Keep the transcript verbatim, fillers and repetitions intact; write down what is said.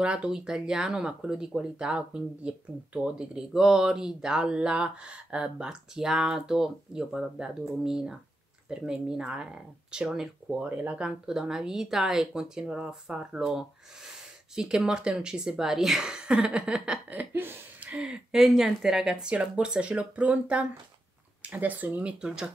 Dorato italiano, ma quello di qualità, quindi appunto De Gregori, Dalla, eh, Battiato. Io poi vabbè adoro Mina, per me Mina è, ce l'ho nel cuore, la canto da una vita e continuerò a farlo finché morte non ci separi. E niente ragazzi, io la borsa ce l'ho pronta, adesso mi metto il giacchetto.